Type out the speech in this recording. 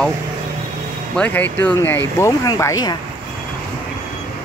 Mới khai trương ngày 4 tháng 7 hả?